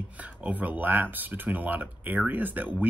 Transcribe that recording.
Overlaps between a lot of areas that we